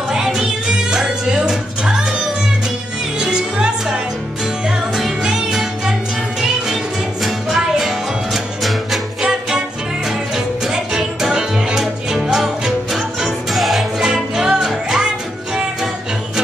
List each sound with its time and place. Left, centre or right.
0.1 s music: centre
3.2 s music: centre
7.2 s music: centre